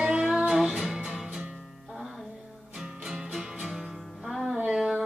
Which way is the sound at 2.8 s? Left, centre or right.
Centre.